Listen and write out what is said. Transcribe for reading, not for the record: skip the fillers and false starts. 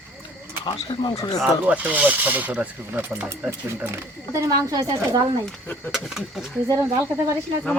হাঁসের মাংস আলু আছে বাবা, 6 বছর আজকে কোনো ব্যাপার নেই, তার চিন্তা নেই। ওদের মাংস আছে, আজকে জাল নাই, তুই যেরকম জাল খেতে পারিস না।